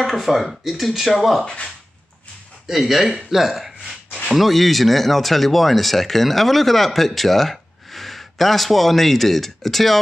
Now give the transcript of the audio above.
Microphone. It did show up. There you go. Look, I'm not using it, and I'll tell you why in a second. Have a look at that picture. That's what I needed. A TR.